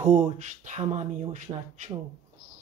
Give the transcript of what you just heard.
ድሆች ታማሚዎች ናቸው።